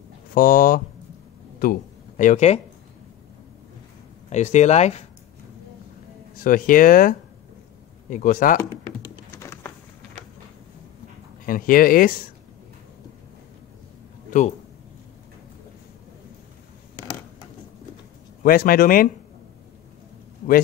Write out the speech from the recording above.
4, 2. Are you okay? Are you still alive? So here it goes up, and here is 2. Where's my domain? Where's